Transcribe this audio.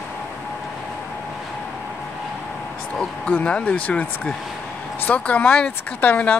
ストックなんで後ろにつく？ストックは前につくためな。